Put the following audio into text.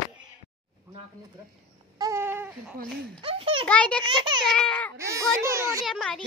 Guys देख सकते हैं गोलू रो रही है हमारी।